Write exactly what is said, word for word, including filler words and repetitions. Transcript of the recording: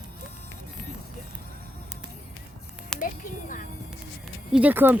매핑강. 이제 그만.